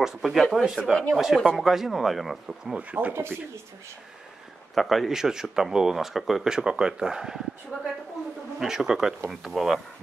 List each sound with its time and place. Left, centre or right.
0.0 s speech: centre
2.9 s speech: right
4.7 s speech: centre
8.5 s speech: centre